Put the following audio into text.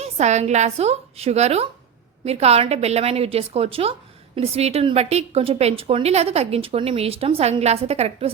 సగం glass sugar, మీరు కావాలంటే బెల్లమైన యూజ్ చేసుకోవచ్చు. మీరు స్వీట్ని బట్టి కొంచెం పెంచుకోండి లేదా తగ్గించుకోండి, మీ ఇష్టం. సగం గ్లాస్ అయితే కరెక్ట్గా.